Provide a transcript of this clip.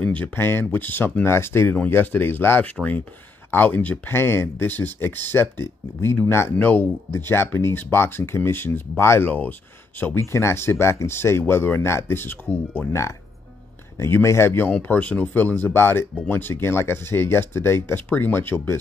In Japan, which is something that I stated on yesterday's live stream, out in Japan, this is accepted. We do not know the Japanese Boxing Commission's bylaws, so we cannot sit back and say whether or not this is cool or not. Now, you may have your own personal feelings about it, but once again, like I said yesterday, that's pretty much your business.